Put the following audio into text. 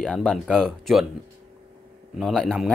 Án bàn cờ chuẩn nó lại nằm ngay.